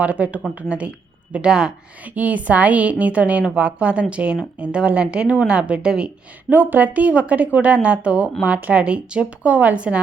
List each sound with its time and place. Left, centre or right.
0.0 s a woman's voice: right
2.1 s a woman's voice: right
6.5 s a woman's voice: right